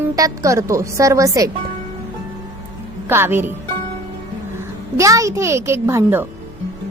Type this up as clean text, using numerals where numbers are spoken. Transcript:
मिनिटात करतो सर्व सेट. कावेरी, द्या इथे एक एक भांड.